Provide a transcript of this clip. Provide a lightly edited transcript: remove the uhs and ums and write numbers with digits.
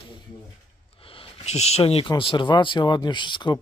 Czyszczenie, konserwacja, ładnie wszystko.